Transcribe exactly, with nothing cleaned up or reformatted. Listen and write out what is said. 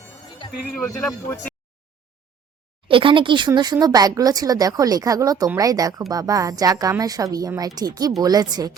তিরিশ বলছিলাম পঁচিশ। এখানে কি সুন্দর সুন্দর ব্যাগগুলো ছিল দেখো, লেখাগুলো তোমরাই দেখো। বাবা যা কামায় সব ইএমআই, ঠিকই বলেছে।